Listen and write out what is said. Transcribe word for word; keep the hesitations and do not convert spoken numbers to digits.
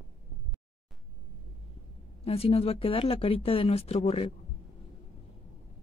Así nos va a quedar la carita de nuestro borrego.